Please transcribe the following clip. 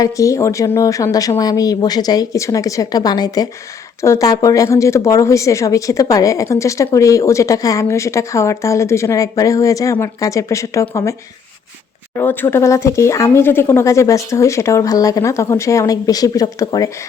আর কি ওর জন্য সন্ধ্যার সময় আমি বসে যাই কিছু না কিছু একটা বানাইতে। তো তারপর এখন যেহেতু বড় হয়েছে, সবই খেতে পারে, এখন চেষ্টা করি ও যেটা খায় আমিও সেটা খাওয়ার, তাহলে দুজনের একবারে হয়ে যায়, আমার কাজের প্রেশারটাও কমে। ও ছোটোবেলা থেকেই আমি যদি কোনো কাজে ব্যস্ত হই সেটা ওর ভালো লাগে না, তখন সে অনেক বেশি বিরক্ত করে।